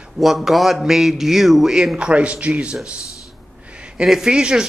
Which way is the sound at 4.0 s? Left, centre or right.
Centre.